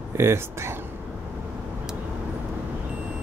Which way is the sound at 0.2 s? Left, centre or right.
Right.